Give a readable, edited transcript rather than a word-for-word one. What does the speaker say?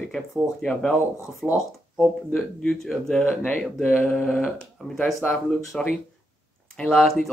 Ik heb vorig jaar wel gevlogd op de YouTube, op de, nee, op de Admiraliteitsdagen, sorry. Helaas niet.